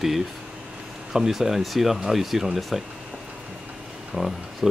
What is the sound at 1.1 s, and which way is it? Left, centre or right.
Speech, centre.